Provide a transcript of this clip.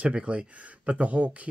typically, but the whole key.